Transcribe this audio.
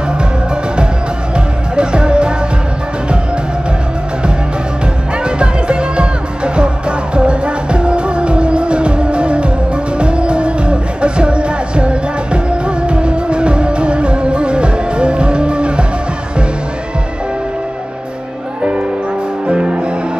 Shola. Everybody sing along. Coca-Cola tú, Shola, Shola tú.